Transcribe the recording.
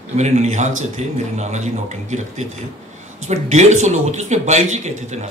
तो मेरे ननिहाल से थे, मेरे नाना जी नौटंकी रखते थे, उसमें 150 लोग होते, उसमें बाई जी कहते थे।